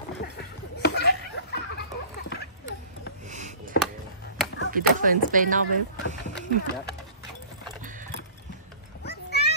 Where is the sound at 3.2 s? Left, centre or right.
Right.